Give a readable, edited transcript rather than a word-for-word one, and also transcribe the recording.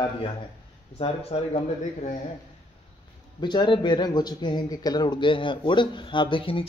दिया है। सारे के सारे गमले देख रहे हैं, बेचारे बेरंग हो चुके हैं, इनके कलर उड़ गए हैं उड़। आप देखिए नीचे।